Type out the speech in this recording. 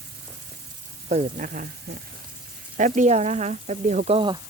เปิดนะคะ แป๊บเดียวนะคะ แป๊บเดียวก็